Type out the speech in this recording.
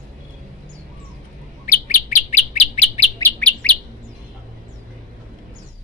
(no speech)